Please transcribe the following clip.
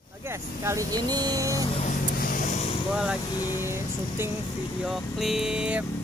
Oke guys, kali ini gue lagi syuting video klip.